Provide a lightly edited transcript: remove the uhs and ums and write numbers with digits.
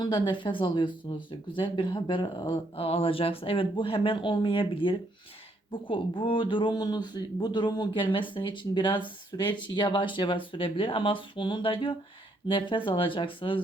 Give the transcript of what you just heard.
Sonunda nefes alıyorsunuz diyor. Güzel bir haber alacaksınız. Evet, bu hemen olmayabilir. Bu durumu gelmesi için biraz süreç yavaş yavaş sürebilir ama sonunda diyor nefes alacaksınız.